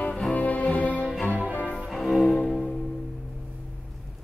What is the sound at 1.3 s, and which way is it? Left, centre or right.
Music, right.